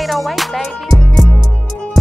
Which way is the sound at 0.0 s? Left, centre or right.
Centre.